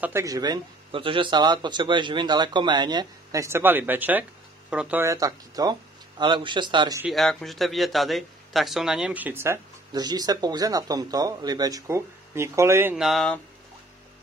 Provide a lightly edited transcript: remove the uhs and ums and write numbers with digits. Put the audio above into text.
Nedostatek živin, protože salát potřebuje živin daleko méně než třeba libeček, proto je takýto, ale už je starší a jak můžete vidět tady, tak jsou na něm mšice. Drží se pouze na tomto libečku, nikoli na